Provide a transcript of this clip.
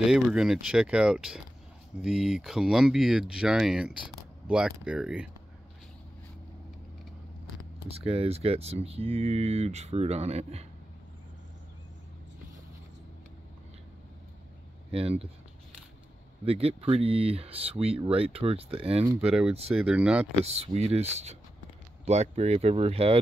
Today we're going to check out the Columbia Giant blackberry. This guy's got some huge fruit on it. And they get pretty sweet right towards the end, but I would say they're not the sweetest blackberry I've ever had.